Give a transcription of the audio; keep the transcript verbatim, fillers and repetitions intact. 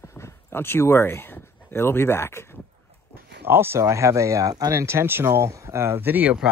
Don't you worry, it'll be back. Also, I have a uh, unintentional uh, video project.